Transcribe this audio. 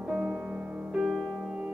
(no speech)